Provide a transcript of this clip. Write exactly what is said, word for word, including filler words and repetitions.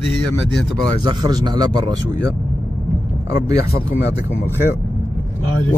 هذه هي مدينة برايزة، خرجنا على برا شوية. ربي يحفظكم ويعطيكم الخير.